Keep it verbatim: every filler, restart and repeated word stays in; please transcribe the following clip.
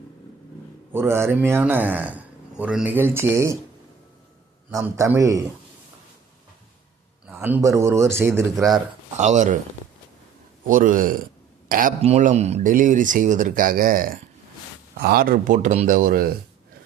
ஒரு அருமையான ஒரு நிகழ்ச்சியை நம் தமிழ் அன்பர் ஒருவர் செய்திருக்கிறார். அவர் ஒரு ஆப் மூலம் டெலிவரி செய்வதற்காக ஆர்டர் போட்டிருந்த ஒரு.